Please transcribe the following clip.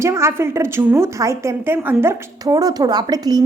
જેમ આ ફિલ્ટર જૂનું થાય તેમ તેમ અંદર થોડો થોડો આપણે ક્લીન.